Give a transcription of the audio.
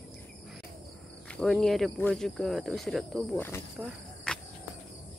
Oh, ini ada buah juga, tapi saya tak tahu buah apa.